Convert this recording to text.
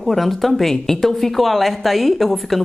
Procurando também. Então fica o alerta aí, eu vou ficando